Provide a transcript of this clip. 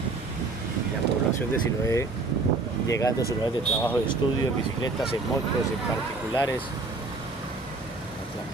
La población de Siloé llegando a sus lugares de trabajo, de estudio, en bicicletas, en motos, en particulares.